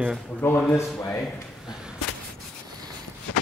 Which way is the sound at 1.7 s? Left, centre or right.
Centre.